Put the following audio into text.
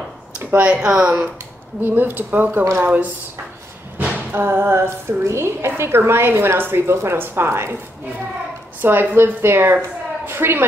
But we moved to Boca when I was 3, I think, or Miami when I was 3, Boca when I was 5. So I've lived there pretty much.